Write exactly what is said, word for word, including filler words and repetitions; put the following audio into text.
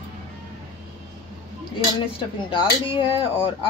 ये हमने स्टफिंग डाल दी है और अब।